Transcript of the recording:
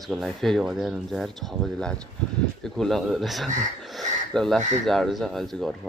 लागि फेरि अँध्यारो हुन्छ यार, 6 बजी लाग्छ, त्यो खुला हुँदो रहेछ। तर लास्टै जाडो छ अहिले चाहिँ घर।